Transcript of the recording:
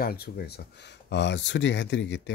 할 수가 있어 수리해 드리기 때문에.